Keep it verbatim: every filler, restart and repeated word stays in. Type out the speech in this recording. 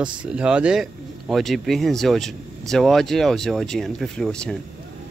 هذا وأجيب بيهن زوج زواجي أو زوجين بفلوسهن.